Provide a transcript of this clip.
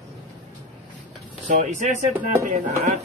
So, iseset natin ang